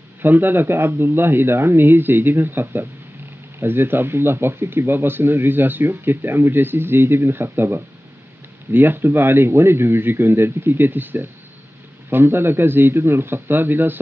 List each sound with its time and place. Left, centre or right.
0.2 s speech: right